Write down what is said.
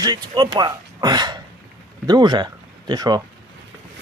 Опа! Друже, ти що?